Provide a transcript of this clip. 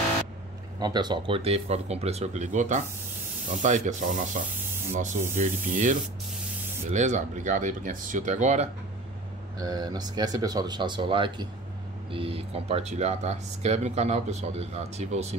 Bom, pessoal, cortei por causa do compressor que ligou, tá? Então tá aí, pessoal, o nosso verde pinheiro. Beleza? Obrigado aí pra quem assistiu até agora. Não esquece, pessoal, de deixar seu like, de compartilhar, tá? Se inscreve no canal, pessoal, ativa o sininho.